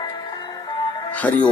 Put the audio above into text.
Hari.